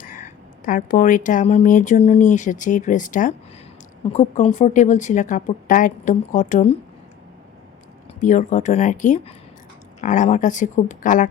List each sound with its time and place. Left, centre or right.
0.6 s speech: left
8.2 s speech: left